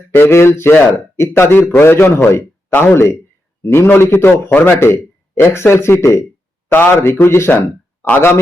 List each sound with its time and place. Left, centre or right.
0.1 s speech: left